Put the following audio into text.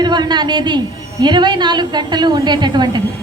నిర్వహణ అనేది 24 గంటలు ఉండేటటువంటిది.